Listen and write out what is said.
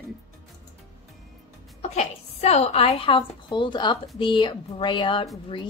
Okay, so I have pulled up the Braia